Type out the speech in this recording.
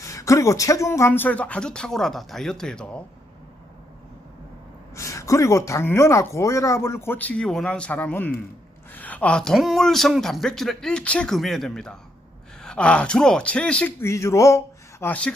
그리고 체중 감소에도 아주 탁월하다. 다이어트에도. 그리고 당뇨나 고혈압을 고치기 원하는 사람은 동물성 단백질을 일체 금해야 됩니다. 주로 채식 위주로.